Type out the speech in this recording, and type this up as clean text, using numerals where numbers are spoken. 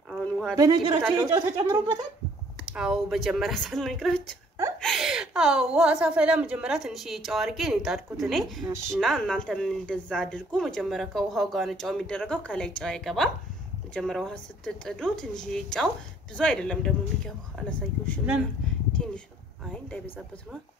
አሁን ውሃ በነገራችን ላይ ጨው ተጨምሮበታል። አዎ፣ መጀመሪያ ሳልነግራችሁ። አዎ፣ ውሃ ሳፈላ መጀመሪያ ትንሽ ጨው አድርጌ ነው የጣድኩት እኔ፣ እና እናንተም እንደዛ አድርጉ። መጀመሪያ ከውሃው ጋር ነው ጨው የሚደረገው፣ ከላይ ጨው አይገባም። መጀመሪያ ውሃ ስትጥዱ ትንሽ ጨው፣ ብዙ አይደለም ደግሞ የሚገባው፣ አላሳየሁሽም። ትንሽ፣ አይ እንዳይበዛበት ነው።